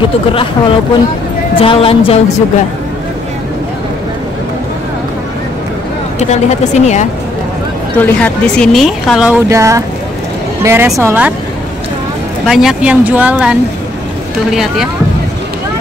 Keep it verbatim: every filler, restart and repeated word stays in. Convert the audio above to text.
Begitu gerah walaupun jalan jauh juga. Kita lihat ke sini ya. Tuh lihat di sini kalau udah beres sholat banyak yang jualan. Tuh lihat ya.